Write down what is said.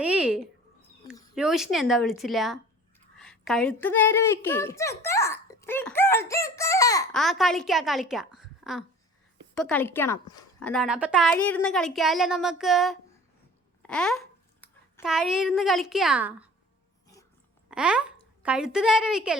ഏയ് രോഷിനി എന്താ വിളിച്ചില്ല? കഴുത്ത് നേരെ വെക്ക്. ആ കളിക്കാം കളിക്കാം. ആ ഇപ്പൊ കളിക്കണം, അതാണ്. അപ്പൊ താഴെ ഇരുന്ന് കളിക്കാം അല്ലേ നമുക്ക്? താഴെ ഇരുന്ന് കളിക്കാ. കഴുത്ത് നേരെ വെക്കല്ലേ.